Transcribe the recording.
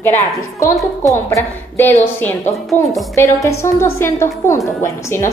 Gratis con tu compra de 200 puntos. ¿Pero qué son 200 puntos? Bueno, si no